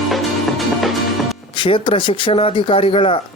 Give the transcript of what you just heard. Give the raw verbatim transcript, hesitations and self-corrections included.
ಕ್ಷೇತ್ರ ಶಿಕ್ಷಣಾಧಿಕಾರಿಗಳ.